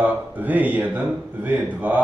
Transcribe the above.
V1, V2,